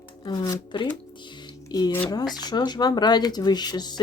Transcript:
Три. І раз, що ж вам радять вищі сили?